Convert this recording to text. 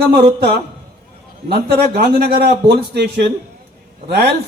ವೃತ್ತ, ನಂತರ Gandhinagar police station, royal.